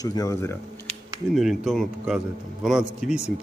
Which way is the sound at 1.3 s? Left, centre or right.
Centre.